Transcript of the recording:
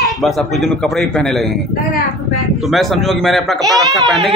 बस अब कुछ दिन में कपड़े ही पहनने लगेंगे, तो मैं समझूंगा कि मैंने अपना कपड़ा रखा पहनने।